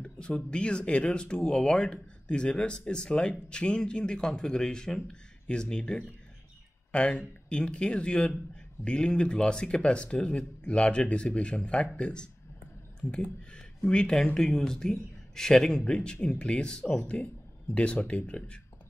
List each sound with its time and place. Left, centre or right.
0.3 s speech: centre